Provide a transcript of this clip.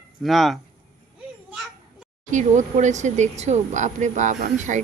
না। কি রোদ পড়েছে দেখছো, বাপরে বাপ। আমি শাড়ি।